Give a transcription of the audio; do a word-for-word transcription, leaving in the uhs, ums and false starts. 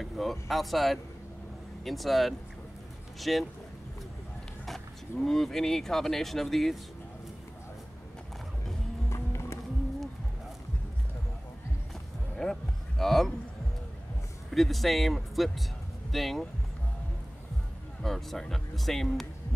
I can go outside, inside, shin. So you can move any combination of these. Yep. Um, we did the same flipped thing, or sorry, not the same.